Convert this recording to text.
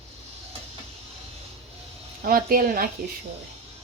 આમાં તેલ નાખીશું હવે.